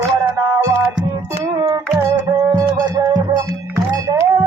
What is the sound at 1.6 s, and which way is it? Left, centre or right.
Music, right.